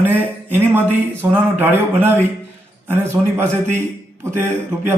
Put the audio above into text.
અને એનીમાંથી સોનાનો ઢાળિયો બનાવી અને સોની પાસેથી પોતે રૂપિયા.